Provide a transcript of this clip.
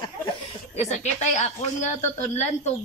Kasakit ay akon nga tutunlan to.